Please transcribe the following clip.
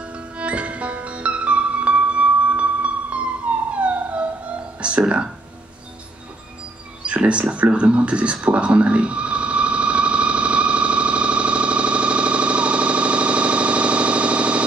À cela, je laisse la fleur de mon désespoir en aller.